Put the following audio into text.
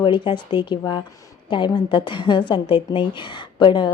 जवळीक असते किंवा काय म्हणतात सांगता येत नाही, पण.